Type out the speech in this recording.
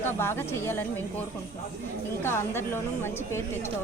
ఇంకా బాగా చేయాలని మేము కోరుకుంటున్నాం. ఇంకా అందరిలోనూ మంచి పేరు తెచ్చుకోవాలి.